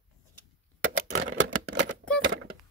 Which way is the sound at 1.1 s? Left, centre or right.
Right.